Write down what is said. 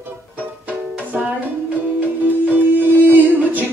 Saiu de